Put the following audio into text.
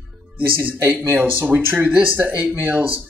This is 8 mils. So we true this to 8 mils.